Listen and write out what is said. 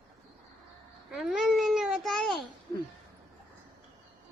అమ్మ, నిన్ను పెట్టాలి.